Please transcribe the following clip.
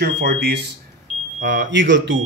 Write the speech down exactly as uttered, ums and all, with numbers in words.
For this uh, Eagle two.